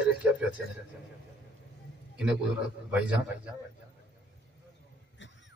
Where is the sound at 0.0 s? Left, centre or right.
Centre.